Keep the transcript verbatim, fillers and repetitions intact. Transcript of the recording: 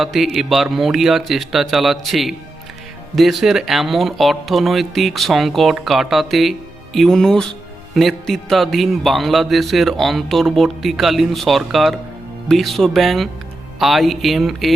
এবার মরিয়া চেষ্টা চালাচ্ছে। দেশের এমন অর্থনৈতিক সংকট কাটাতে ইউনূস নেতৃত্বাধীন বাংলাদেশের অন্তর্বর্তীকালীন সরকার বিশ্বব্যাংক, আইএমএফ।